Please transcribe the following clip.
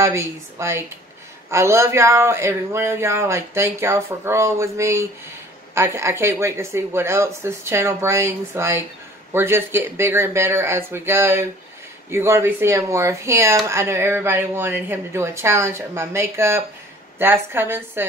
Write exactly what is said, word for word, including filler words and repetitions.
Like, I love y'all, every one of y'all. Like, thank y'all for growing with me. I, I can't wait to see what else this channel brings. Like, we're just getting bigger and better as we go. You're gonna be seeing more of him. I know everybody wanted him to do a challenge of my makeup. That's coming soon.